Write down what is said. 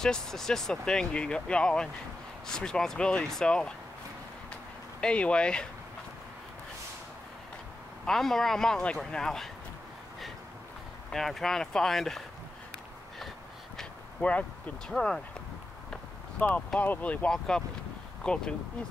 It's just a thing, y'all, and it's responsibility. So anyway, I'm around Montlake right now, and I'm trying to find where I can turn. So I'll probably walk up, go through these.